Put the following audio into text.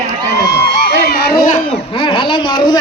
ಏ, ಮಾರುದ. ಹೊಲ ಮಾರುದ.